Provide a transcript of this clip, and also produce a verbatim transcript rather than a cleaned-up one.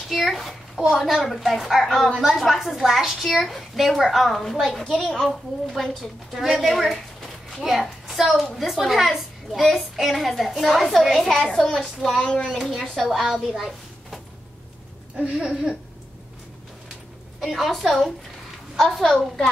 Year, well, not our book bags, our um, lunch boxes last year, they were um like getting a whole bunch of dirt. Yeah, they were. Yeah. yeah. So this one So, has yeah. this and it has that. So And also it has so much long room in here, so I'll be like. And also, also guys.